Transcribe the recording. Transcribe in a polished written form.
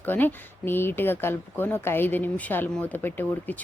నీట్గా కలుపుకొని ఒక 5 నిమిషాలు మూత పెట్టి ఉడికించు.